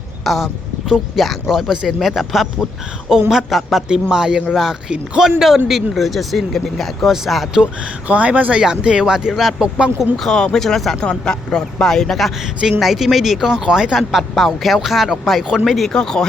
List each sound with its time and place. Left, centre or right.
0.3 s speech: centre
7.5 s speech: centre
9.7 s speech: centre
10.2 s speech: centre